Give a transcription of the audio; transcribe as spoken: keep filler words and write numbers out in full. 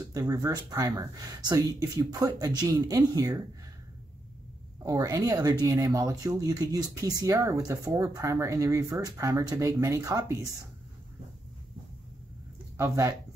The reverse primer. So if you put a gene in here, or any other D N A molecule, you could use P C R with the forward primer and the reverse primer to make many copies of that.